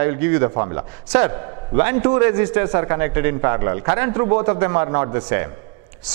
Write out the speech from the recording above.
I will give you the formula. Sir, when two resistors are connected in parallel, current through both of them are not the same.